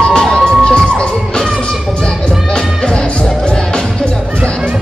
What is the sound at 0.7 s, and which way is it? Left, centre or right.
Music, left.